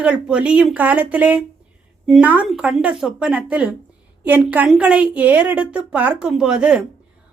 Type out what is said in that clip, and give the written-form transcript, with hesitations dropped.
பொலியும் காலத்திலே நான் கண்ட சொப்பனத்தில் என் கண்களை ஏறெடுத்து பார்க்கும்போது.